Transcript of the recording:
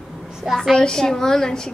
So she won and she.